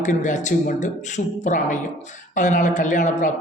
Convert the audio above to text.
வாழ்க்கையினுடைய அச்சீவ்மெண்ட்டு சூப்பராக அமையும். அதனால் கல்யாண பிராப்தம்.